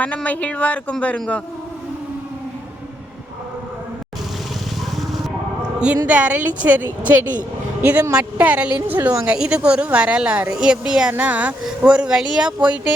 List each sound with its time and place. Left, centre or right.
0.0 s speech: centre
6.1 s a woman's voice: centre